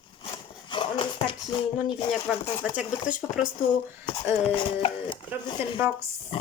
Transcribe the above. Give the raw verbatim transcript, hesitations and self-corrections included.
Bo on jest taki, no nie wiem, jak wam nazwać, jakby ktoś po prostu yy, robił ten box.